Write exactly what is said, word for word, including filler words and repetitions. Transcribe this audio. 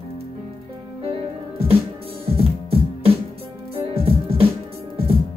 (no speech)